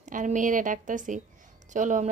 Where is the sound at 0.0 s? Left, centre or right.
Right.